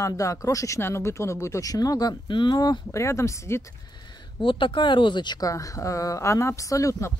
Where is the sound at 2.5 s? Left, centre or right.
Left.